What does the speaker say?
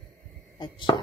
At